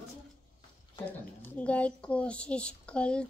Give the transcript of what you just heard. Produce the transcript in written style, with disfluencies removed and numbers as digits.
गाय कोशिश कल।